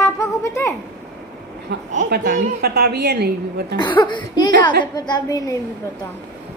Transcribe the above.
पापा को पता है? हाँ, पता नहीं, पता भी है नहीं भी पता। ये क्या होता है, पता भी नहीं भी पता।